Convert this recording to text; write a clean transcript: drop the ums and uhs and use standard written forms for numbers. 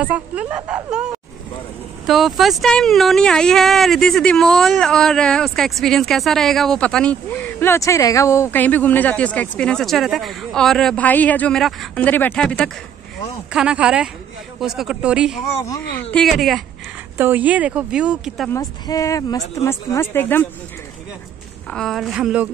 लो, लो, लो, लो। तो first time नोनी आई है Riddhi Siddhi mall और उसका एक्सपीरियंस कैसा रहेगा वो पता नहीं, मतलब अच्छा ही रहेगा। वो कहीं भी घूमने जाती है उसका एक्सपीरियंस अच्छा रहता है। और भाई है जो मेरा अंदर ही बैठा है अभी तक, खाना खा रहा है, वो उसका कटोरी। ठीक है ठीक है। तो ये देखो व्यू कितना मस्त है, मस्त मस्त मस्त एकदम। और हम लोग।